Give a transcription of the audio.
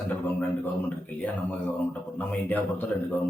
Central government ரெண்டு government இருக்கு இல்லையா? நம்ம கவர்மெண்ட்டை பொறுத்த, நம்ம இந்தியாவை பொறுத்த ரெண்டு கவர்மெண்ட்.